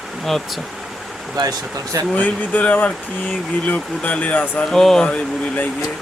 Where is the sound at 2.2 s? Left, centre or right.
Left.